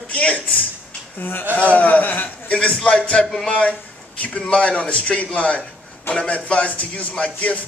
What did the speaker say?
Forget. In this life type of mind, keep in mind on a straight line. When I'm advised to use my gift,